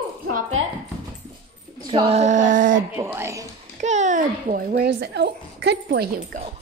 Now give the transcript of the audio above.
Drop it. Good boy. Good boy. Where is it? Oh, good boy, Hugo.